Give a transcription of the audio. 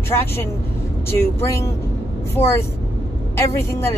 Attraction to bring forth everything that